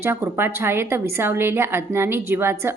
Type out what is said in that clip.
कृपाछायेत विसावलेल्या अज्ञानी जीवाचं.